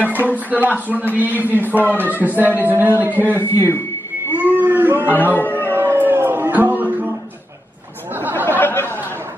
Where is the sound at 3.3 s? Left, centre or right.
Left.